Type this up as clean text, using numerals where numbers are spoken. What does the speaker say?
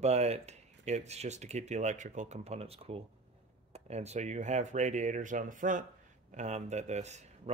But it's just to keep the electrical components cool. And so you have radiators on the front that this